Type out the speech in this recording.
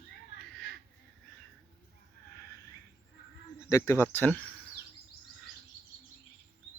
দেখতে পাচ্ছেন।